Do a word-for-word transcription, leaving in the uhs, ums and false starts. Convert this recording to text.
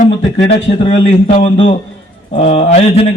ಮತ್ತು ಕ್ರೀಡಾ ಕ್ಷೇತ್ರಗಳಲ್ಲಿ ಇಂಥ ಒಂದು ಆ, ಆಯೋಜನೆ.